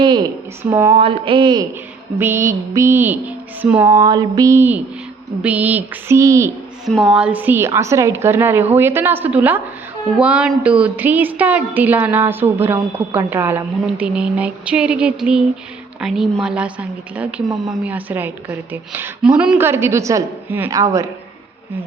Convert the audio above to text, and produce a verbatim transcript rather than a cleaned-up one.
A, small a, big B, small b, big C, small c असं right करणार आहे. हो, येतं ना असं तुला? One, two, three, start. तिला ना असं उभं राहून खूप कंटाळा आला, म्हणून तिने ना एक चेअर घेतली आणि मला सांगितलं की मम्मा, मी असं राईट करते. म्हणून करते तू. चल, आवर.